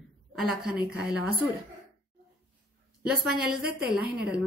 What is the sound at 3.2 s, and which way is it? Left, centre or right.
Speech, centre.